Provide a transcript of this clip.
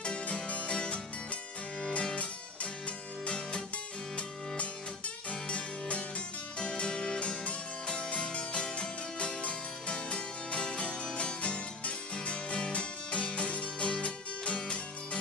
(no speech)